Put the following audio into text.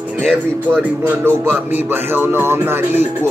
And everybody wanna know about me, but hell no, I'm not equal.